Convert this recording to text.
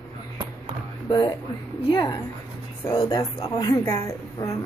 But yeah, so that's all I got from